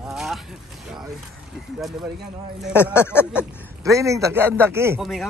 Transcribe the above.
Grande ba rin, no? Training ta, kay anda ki. Come.